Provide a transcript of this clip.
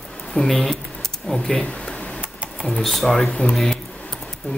Pune, okay, sorry, Pune.